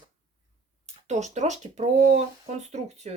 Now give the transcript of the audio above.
Тож, трошки про конструкцію.